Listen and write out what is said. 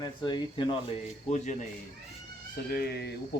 Ethanol आहे, cogen आहे, सगळे.